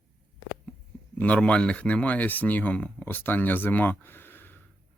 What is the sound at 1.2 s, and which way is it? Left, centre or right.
Speech, centre.